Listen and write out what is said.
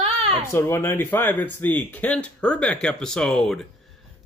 Episode 195. It's the Kent Hrbek episode.